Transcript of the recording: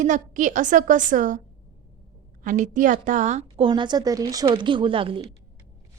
नक्की असं कसं? आणि ती आता कोणाचा तरी शोध घेऊ लागली.